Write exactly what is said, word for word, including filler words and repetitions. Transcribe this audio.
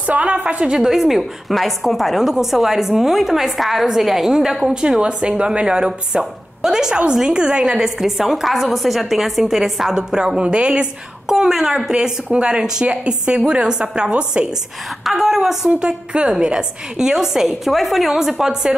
Só na faixa de dois mil, mas comparando com celulares muito mais caros, ele ainda continua sendo a melhor opção. Vou deixar os links aí na descrição, caso você já tenha se interessado por algum deles, com o menor preço, com garantia e segurança para vocês. Agora o assunto é câmeras, e eu sei que o iPhone onze pode ser